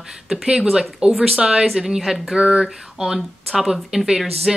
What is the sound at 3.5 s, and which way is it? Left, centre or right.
Speech, centre.